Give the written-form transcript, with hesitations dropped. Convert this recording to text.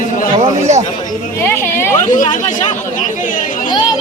সবাই মিলে।